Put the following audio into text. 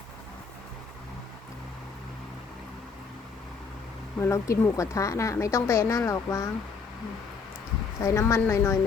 เหมือนเรากินหมูกระทะนะ ไม่ต้องไปนั่นหรอกวาง ใส่น้ำมันหน่อยๆ